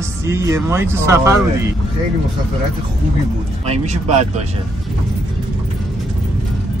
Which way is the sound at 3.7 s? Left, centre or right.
Centre.